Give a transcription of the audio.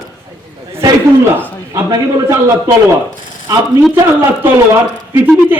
সাইফুল্লাহ। আপনাকে বলেছে আল্লাহর তলোয়ার। আপনি হচ্ছে আল্লাহর তলোয়ার। পৃথিবীতে।